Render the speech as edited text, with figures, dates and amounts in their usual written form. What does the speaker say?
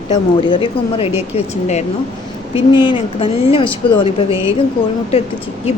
കേട്ടോ. മോരുകറിയൊക്കെ ഉമ്മ റെഡിയാക്കി വെച്ചിട്ടുണ്ടായിരുന്നു. പിന്നെ ഞങ്ങൾക്ക് നല്ല വിശപ്പ് തോന്നിയപ്പോൾ വേഗം കോഴിമുട്ട എടുത്ത് ചിക്കി.